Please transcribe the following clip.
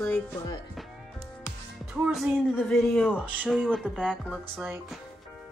But towards the end of the video, I'll show you what the back looks like.